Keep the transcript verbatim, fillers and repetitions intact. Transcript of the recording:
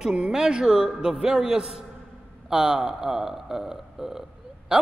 To measure the various uh, uh, uh,